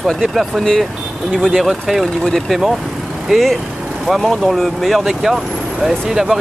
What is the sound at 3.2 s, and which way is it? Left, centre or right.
Speech, centre.